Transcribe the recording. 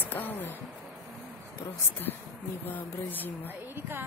Скалы просто невообразимо.